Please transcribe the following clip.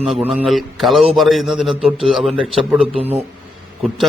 ഗുണങ്ങൾ: കളവ് പറയുന്നതിനെ തൊട്ട് അവൻ രക്ഷപ്പെടുത്തുന്നു. കുറ്റം.